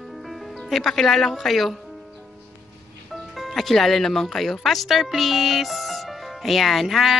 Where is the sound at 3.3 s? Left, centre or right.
Centre.